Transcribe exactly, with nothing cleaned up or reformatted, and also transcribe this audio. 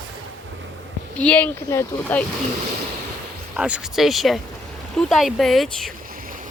Piękne tutaj i aż chce się tutaj być.